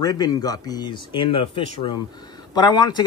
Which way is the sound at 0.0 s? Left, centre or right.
Centre.